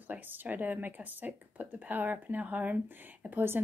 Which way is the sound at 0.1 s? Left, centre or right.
Right.